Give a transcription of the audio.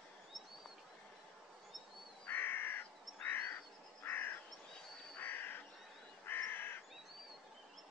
(no speech)